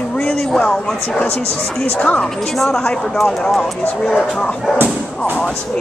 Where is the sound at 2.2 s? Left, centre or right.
Centre.